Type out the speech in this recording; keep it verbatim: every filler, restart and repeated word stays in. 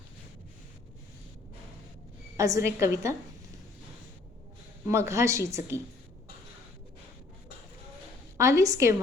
अजून एक कविता, मघाशीच की. आलीस केव्हा?